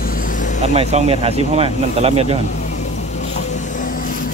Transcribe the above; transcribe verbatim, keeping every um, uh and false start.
ตัดไม้สองเมตรห้าสิบเข้ามานั่นแต่ละเมตรอยู่หั่น